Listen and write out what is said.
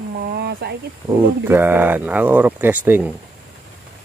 Mo, saiki Udan, aku arep casting.